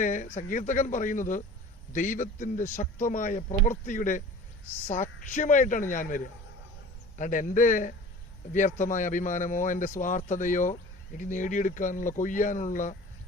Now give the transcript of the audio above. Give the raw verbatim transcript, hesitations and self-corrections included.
സങ്കീർത്തകൻ പറയുന്നത് ദൈവത്തിന്റെ ശക്തമായ പ്രവൃത്തിയുടെ സാക്ഷ്യമായിട്ടാണ് ഞാൻ വരിക. അതുകൊണ്ട് എന്റെ വ്യർത്ഥമായ അഭിമാനമോ എന്റെ സ്വാർത്ഥതയോ എനിക്ക് നേടിയെടുക്കാനുള്ള കൊയ്യാനുള്ള.